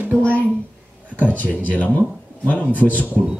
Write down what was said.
1. Akacenjelamo, mwalaumfwa isukulu.